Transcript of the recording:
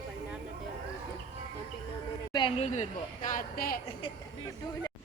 16-നട്ടെ ഞാൻ പോയിട്ട് ഞാൻ പിന്നെ ഒന്ന് ബാംഗ്ലൂരിൽ നിന്ന് വരുമ്പോ. അതെ, വിടൂല.